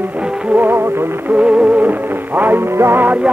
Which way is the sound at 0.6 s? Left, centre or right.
Right.